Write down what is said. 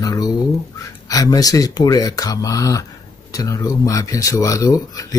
တော်တို့ iMessage ပို့တဲ့အခါမှာကျွန်တော်တို့ဥပမာဖြင့်ဆိုပါစို့။